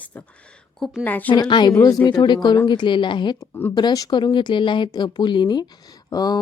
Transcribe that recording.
खूप आणि natural. Eyebrows मी थोडे करून घेतलेले आहेत, ब्रश करून घेतलेले आहेत पुलीनी.